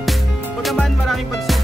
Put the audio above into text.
Bagaman maraming pagsubok.